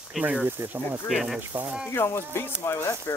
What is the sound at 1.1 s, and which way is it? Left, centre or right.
Speech, centre.